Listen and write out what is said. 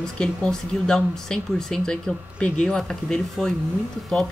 Que ele conseguiu dar um 100% aí, que eu peguei o ataque dele, foi muito top.